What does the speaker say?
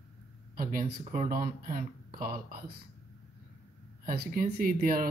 Again scroll down and call us. As you can see, there are